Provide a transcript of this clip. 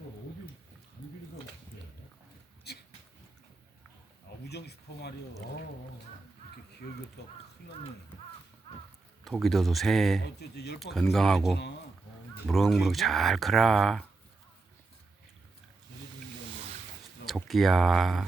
아, 우정 슈퍼 말이야. 이렇게 기억이 없다고 큰일 났네. 토끼도도 새해 건강하고 무럭무럭 잘 커라. 토끼야.